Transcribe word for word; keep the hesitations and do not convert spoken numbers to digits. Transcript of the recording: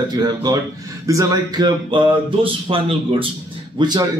That you have got. These are like uh, uh, those final goods which are in